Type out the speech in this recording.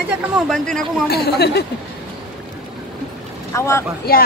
Aja kamu bantuin aku ngomong. Awal ya.